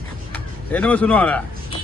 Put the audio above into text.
என்னமோ சொல்லுவாங்க.